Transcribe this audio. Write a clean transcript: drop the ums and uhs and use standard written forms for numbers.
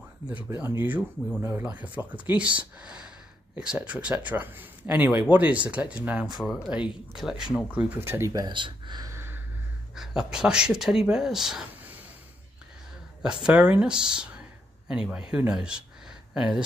A little bit unusual. We all know, like a flock of geese, etc., etc. Anyway, what is the collective noun for a collection or group of teddy bears? A plush of teddy bears? A furriness? Anyway, who knows? This